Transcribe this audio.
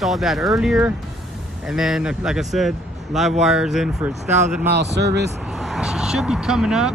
Saw that earlier. And then, like I said, Livewire's in for its 1,000-mile service. She should be coming up.